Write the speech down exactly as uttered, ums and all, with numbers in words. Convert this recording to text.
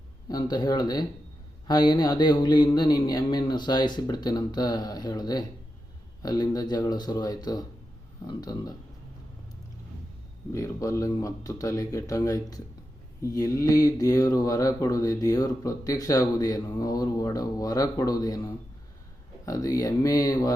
ಅಂತ ಹೇಳಿದೆ. ಹಾಗೆಯೇ ಅದೇ ಹುಲಿಯಿಂದ ನಿನ್ನ ಎಮ್ಮೆಯನ್ನು ಸಾಯಿಸಿ ಬಿಡ್ತೇನಂತ ಹೇಳಿದೆ. ಅಲ್ಲಿಂದ ಜಗಳ ಶುರುವಾಯಿತು ಅಂತಂದ. ಬೀರ್ಬಲ್ಲಂಗೆ ಮತ್ತು ತಲೆ ಕೆಟ್ಟಂಗಾಯ್ತು. ಎಲ್ಲಿ ದೇವರು ವರ ಕೊಡೋದೇ, ದೇವರು ಪ್ರತ್ಯಕ್ಷ ಆಗೋದೇನು, ಅವರು ವಡ ವರ ಕೊಡೋದೇನು, ಅದು ಎಮ್ಮೆ.